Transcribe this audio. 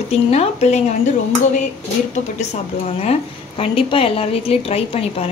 கொடுத்தீங்கன்னா பிள்ளைங்க வந்து ரொம்பவே விருப்பப்பட்டு சாப்பிடுவாங்க. கண்டிப்பாக எல்லார் வீட்லேயும் ட்ரை பண்ணி பாருங்கள்.